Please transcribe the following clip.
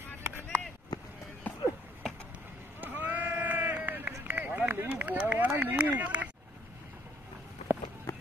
What a leave, boy, what a leave.